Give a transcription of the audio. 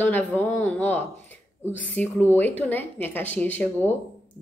Dona Avon, ó, o ciclo 8, né? Minha caixinha chegou.